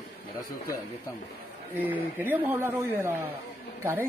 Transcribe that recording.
Gracias a usted, aquí estamos. Queríamos hablar hoy de la carencia.